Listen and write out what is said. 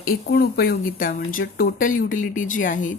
एकूण उपयोगिता म्हणजे टोटल युटिलिटी जी आहे.